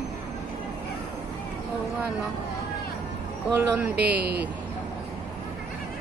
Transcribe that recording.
Oo nga, no. Colon Bay.